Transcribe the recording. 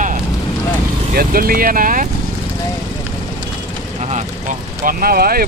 ఎద్దులు నీయేనా? కొన్నావా?